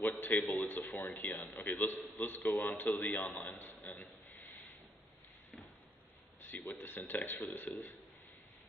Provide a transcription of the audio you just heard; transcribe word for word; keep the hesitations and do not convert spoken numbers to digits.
What table it's a foreign key on. Okay, let's let's go on to the onlines and see what the syntax for this is.